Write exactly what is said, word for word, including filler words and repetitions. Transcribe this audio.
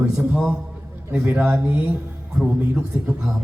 โดยเฉพาะในเวลานี้ครูมีลูกศิษย์ลูกหา